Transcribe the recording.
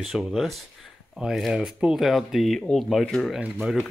You saw this. I have pulled out the old motor and motor.